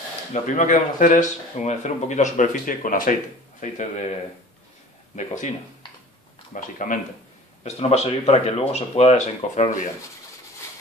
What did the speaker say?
Lo primero que debemos hacer es humedecer un poquito la superficie con aceite, aceite de cocina, básicamente. Esto nos va a servir para que luego se pueda desencofrar bien.